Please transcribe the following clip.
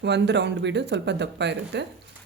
ಒಂದು ರೌಂಡ್ ಬೀಡು ಸ್ವಲ್ಪ ದಪ್ಪ ಇರುತ್ತೆ.